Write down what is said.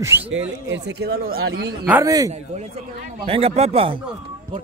Él se quedó allí. Marvin. Venga, papá.